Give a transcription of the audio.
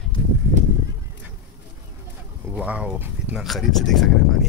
वाह, इतना करीब से देख सक रहे हैं पानी।